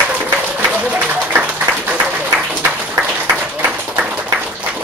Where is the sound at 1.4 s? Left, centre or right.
Right.